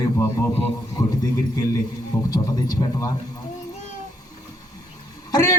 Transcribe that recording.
బాబు కొట్టు దగ్గరికి వెళ్ళి ఒక చుట్ట తెచ్చి పెట్టవా? అరే.